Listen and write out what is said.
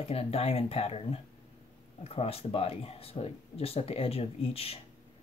Like in a diamond pattern across the body. So just at the edge of each.